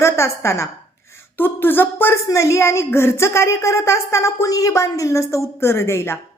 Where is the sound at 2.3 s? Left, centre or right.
Left.